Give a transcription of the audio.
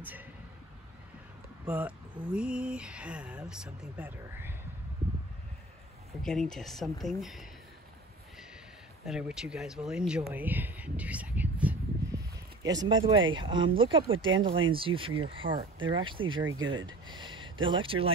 But we have something better. We're getting to something better, which you guys will enjoy in 2 seconds. Yes, and by the way, look up what dandelions do for your heart. They're actually very good. The electrolyte.